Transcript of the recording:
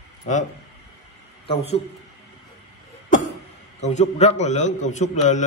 Đó. Công suất rất là lớn, công suất lên.